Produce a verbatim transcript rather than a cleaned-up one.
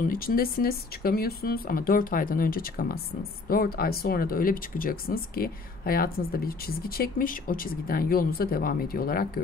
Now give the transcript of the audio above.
İçindesiniz, çıkamıyorsunuz ama dört aydan önce çıkamazsınız. dört ay sonra da öyle bir çıkacaksınız ki hayatınızda bir çizgi çekmiş, o çizgiden yolunuza devam ediyor olarak görüyorsunuz.